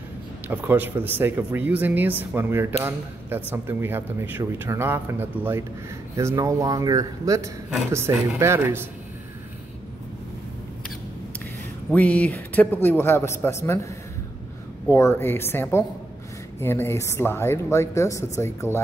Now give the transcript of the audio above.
Of course, for the sake of reusing these, when we are done, that's something we have to make sure we turn off and that the light is no longer lit to save batteries. We typically will have a specimen or a sample in a slide like this. It's a glass.